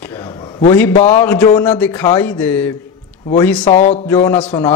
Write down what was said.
वही बाग जो न दिखाई दे, वही सौत जो न सुना।